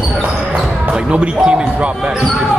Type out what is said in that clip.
Like nobody came and dropped back.